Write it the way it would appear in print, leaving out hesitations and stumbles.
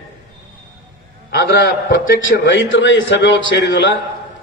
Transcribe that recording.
ಆದ್ರ ಪ್ರತ್ಯಕ್ಷ ರೈತರನ್ನ ಈ ಸಭೆಯೊಳಗೆ ಸೇರಿದಿಲ್ಲ.